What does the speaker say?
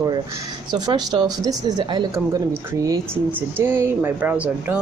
So first off, this is the eye look I'm going to be creating today. My brows are done.